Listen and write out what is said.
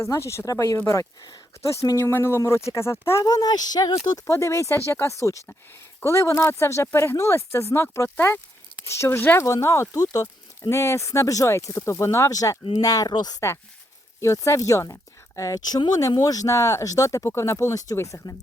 Значить, що треба її вибирати. Хтось мені в минулому році казав, та вона ще ж отут, подивися ж, яка сочна. Коли вона оце вже перегнулась, це знак про те, що вже вона отут не снабжається, тобто вона вже не росте. І оце в'яне. Чому не можна ждати, поки вона повністю висохне?